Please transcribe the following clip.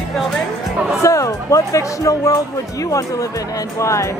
So, what fictional world would you want to live in and why?